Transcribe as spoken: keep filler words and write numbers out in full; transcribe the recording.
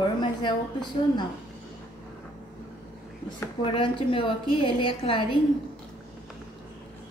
Mas é opcional. Esse corante meu aqui, ele é clarinho.